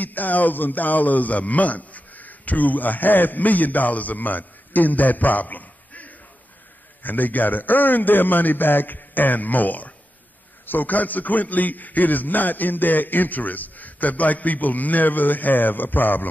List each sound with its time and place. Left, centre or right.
0.0 s a man's voice: left